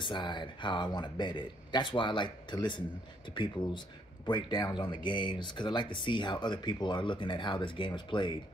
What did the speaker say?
Decide how I want to bet it. That's why I like to listen to people's breakdowns on the games, because I like to see how other people are looking at how this game is played.